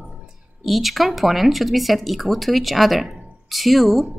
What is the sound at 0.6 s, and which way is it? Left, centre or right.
Speech, centre.